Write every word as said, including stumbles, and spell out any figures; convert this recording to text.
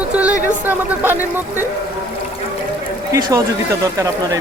চলে গেছে আমাদের পানির মধ্যে। কি সহযোগিতা দরকার আপনার এই?